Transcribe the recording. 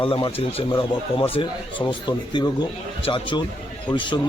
Malda merchant chamber of কমার্সের সমস্ত নেতৃবর্গ, চাঁচল, হরিশ্চন্দ্র।